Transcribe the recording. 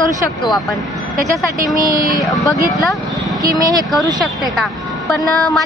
करू शकतो आपण. त्याच्यासाठी मी बघितलं की मी हे करू शकते का, पण.